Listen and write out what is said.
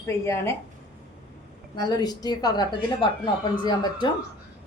ചെയ്യാണ്. നല്ലൊരു ഇഷ്ടിക കളറാട്ടോ. ഇതിന്റെ ബട്ടൺ ഓപ്പൺ ചെയ്യാൻ പറ്റും.